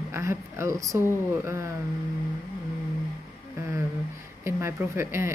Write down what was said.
I have also in my